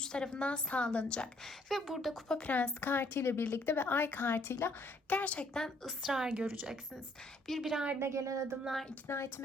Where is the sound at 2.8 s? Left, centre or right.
Left.